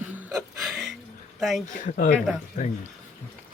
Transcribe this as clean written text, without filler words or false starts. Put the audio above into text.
Thank you കേട്ടോ. Thank you.